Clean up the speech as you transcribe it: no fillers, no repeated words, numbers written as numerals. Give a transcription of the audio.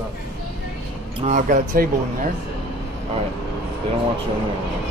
I've got a table in there. All right. They don't want you in there.